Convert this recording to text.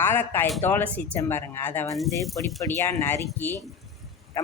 வாழைக்காய் தோலை சீச்சம் பாருங்கள், அதை வந்து பொடி பொடியாக நறுக்கி.